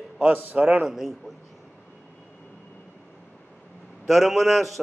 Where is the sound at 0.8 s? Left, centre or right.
Centre.